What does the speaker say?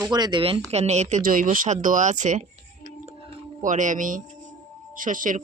করে দেবেন, কেন এতে জৈব সার দেওয়া আছে। পরে আমি শস্যের।